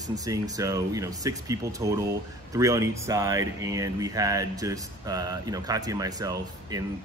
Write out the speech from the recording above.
Distancing, so, you know, 6 people total, 3 on each side, and we had just, you know, Kati and myself in